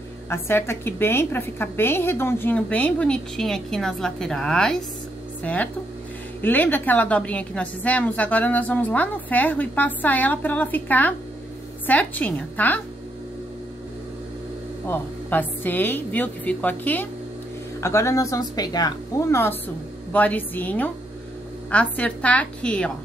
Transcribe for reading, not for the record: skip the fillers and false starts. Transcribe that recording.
Acerta aqui bem pra ficar bem redondinho, bem bonitinho aqui nas laterais, certo? E lembra aquela dobrinha que nós fizemos? Agora, nós vamos lá no ferro e passar ela pra ela ficar certinha, tá? Ó, passei, viu que ficou aqui? Agora, nós vamos pegar o nosso bodyzinho, acertar aqui, ó.